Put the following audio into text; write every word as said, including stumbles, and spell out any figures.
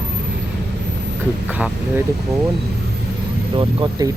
คึกคักเลยทุกคน รถก็ติด